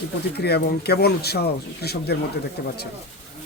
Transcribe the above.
প্রতিক্রিয়া এবং কেমন উৎসাহ কৃষকদের মধ্যে দেখতে পাচ্ছেন?